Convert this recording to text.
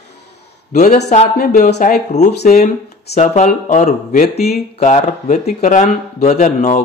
2007 में व्यावसायिक रूप से सफल और वेत्तिकरन 2009।